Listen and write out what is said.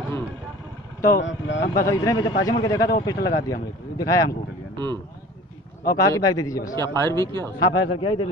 तो हम बस इतने में जब पाछे मुड़ के देखा तो वो पिस्टल लगा दिया हमें, दिखाया हमको और कहा कि बैग दे दीजिए बस। क्या फायर भी किया? हाँ, फायर सर किया।